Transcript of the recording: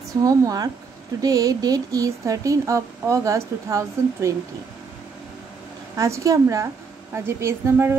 Homework. Today date is 13 of August 2020. আজকে আমরা যে পেজ নাম্বার।